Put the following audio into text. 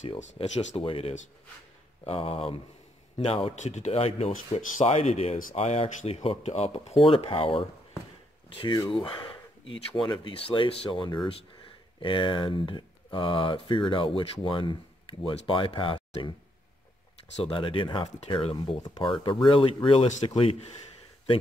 seals. That's just the way it is. Now, to diagnose which side it is, I actually hooked up a PortaPower to each one of these slave cylinders and figured out which one was bypassing so that I didn't have to tear them both apart. But really, realistically,